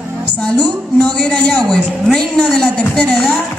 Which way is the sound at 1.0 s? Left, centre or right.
Centre.